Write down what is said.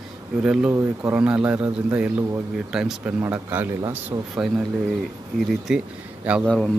ಇವರೆಲ್ಲೂ ಈ ಕೊರೋನಾ ಎಲ್ಲ ಇರೋದ್ರಿಂದ ಎಲ್ಲೂ ಹೋಗಿ ಟೈಮ್ ಸ್ಪೆಂಡ್ ಮಾಡೋಕ್ಕಾಗಲಿಲ್ಲ. ಸೊ ಫೈನಲಿ ಈ ರೀತಿ ಯಾವ್ದಾದ್ರು ಒಂದು.